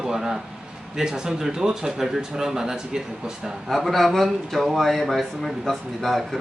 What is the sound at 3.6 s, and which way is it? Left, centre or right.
A man's voice, centre.